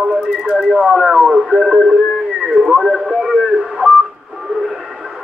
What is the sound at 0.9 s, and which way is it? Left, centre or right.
Radio, centre.